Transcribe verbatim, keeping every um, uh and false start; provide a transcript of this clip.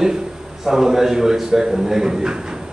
Some of them, as you would expect, are negative.